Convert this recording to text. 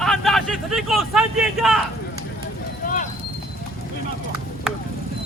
အာဏာရှင်စနစ်ကို ဆန့်ကျင်ကြ။